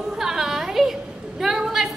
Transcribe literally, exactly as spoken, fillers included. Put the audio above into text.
I, nor will I.